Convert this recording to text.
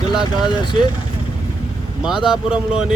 జిల్లా కార్యదర్శి. మాదాపురంలోని